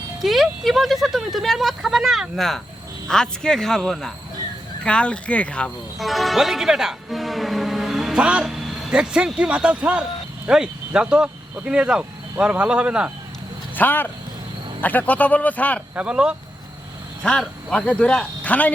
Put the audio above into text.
কি কি বলতেছো তুমি? তুমি আর মদ খাবা না? না, আজকে খাবো না, কালকে খাবো। বলি কি বেটা? স্যার দেখছেন কি মাতাল স্যার? এই যাও তো, ওকে নিয়ে যাও, ও আর ভালো হবে না। স্যার একটা কথা বলবো স্যার? হ্যাঁ বলো। স্যার ওকে ধরে থানায়।